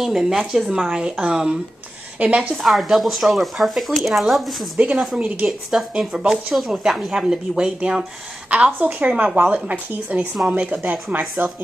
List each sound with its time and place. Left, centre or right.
0.0 s a woman's voice: centre; by 2.5 s right
2.5 s a woman's voice: centre; by 11.6 s right